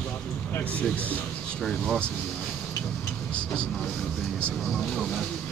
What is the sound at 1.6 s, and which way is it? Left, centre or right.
Speech, centre.